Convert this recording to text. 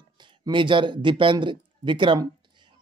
Major Dipendra Vikram.